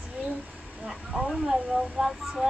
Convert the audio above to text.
All my Robux.